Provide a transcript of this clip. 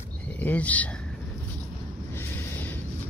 It is.